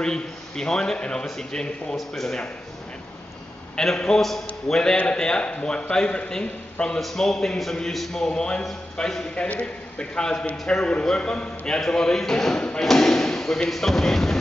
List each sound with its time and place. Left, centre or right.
0.0 s speech: centre
3.7 s speech: centre
7.0 s speech: centre
8.3 s speech: centre